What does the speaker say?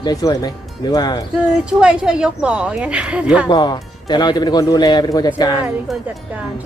ได้ช่วยไหมหรือว่า คือช่วยยกบ่อไง ยกบ่อแต่เราจะเป็นคนดูแลเป็นคนจัดการ ใช่เป็นคนจัดการ